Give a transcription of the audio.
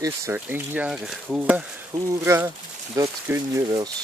Is er eenjarig, hoera, hoera, dat kun je wel.